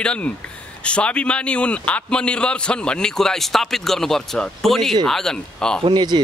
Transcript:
Sweden स्वाभिमानी हुन्, आत्मनिर्भर छन् भन्ने कुरा स्थापित गर्नुपर्छ। टोनी हागन। पुण्यजी।